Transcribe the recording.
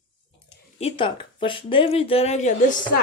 І так, вишневі дерев'яне.